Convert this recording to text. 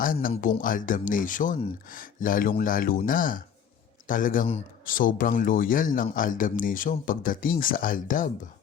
Ng buong AlDub Nation, lalong-lalo na. Talagang sobrang loyal ng AlDub Nation pagdating sa AlDub.